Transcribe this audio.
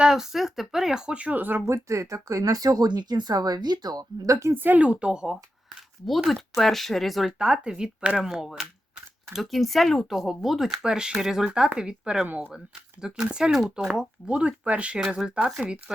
Вітаю всіх. Тепер я хочу зробити таке на сьогодні кінцеве відео. До кінця лютого будуть перші результати від перемовин. До кінця лютого будуть перші результати від перемовин. До кінця лютого будуть перші результати від перемовин.